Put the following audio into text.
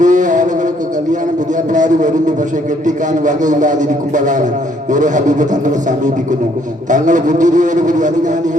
ആളുകൾക്ക് കല്യാണം പുതിയാപ്പിളാര് വരുന്നു, പക്ഷെ കെട്ടിക്കാൻ വകയില്ലാതിരിക്കുമ്പോഴാണ് നൂറെ ഹബീബ് തങ്ങളെ സമീപിക്കുന്നു. തങ്ങൾ പുഞ്ചിരിയോടുകൂടി അത് ഞാൻ